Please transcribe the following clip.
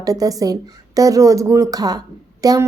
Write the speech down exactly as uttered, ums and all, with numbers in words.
वाटत असेल तर रोज गूळ खा. त्यामुळे.